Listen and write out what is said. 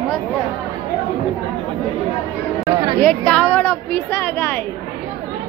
मस्त है। ये टावर ऑफ पीसा है गाइस।